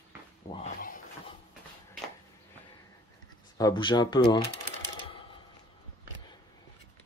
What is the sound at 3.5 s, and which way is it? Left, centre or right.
Speech, centre.